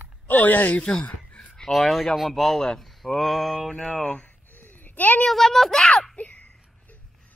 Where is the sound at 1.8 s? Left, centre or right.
Centre.